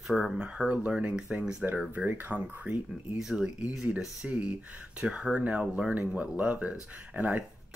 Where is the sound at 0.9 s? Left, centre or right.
Right.